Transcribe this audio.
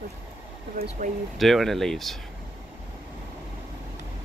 Reverse wave. Do it when it leaves.